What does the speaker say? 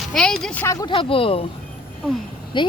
এই যে শাক উঠাবো।